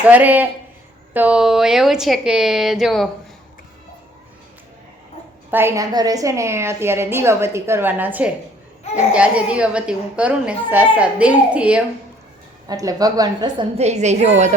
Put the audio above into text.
ઘરે. તો એવું છે કે જો ભાઈના ઘરે છે ને અત્યારે દીવાબત્તી કરવાના છે, કેમ કે આજે દીવાબત્તી હું કરું ને સાસા દિલથી એમ, એટલે ભગવાન પ્રસન્ન થઈ જાય. જોવો.